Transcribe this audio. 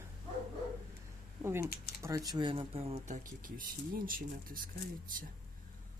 Ну, він працює, напевно, так, як і всі інші, натискається.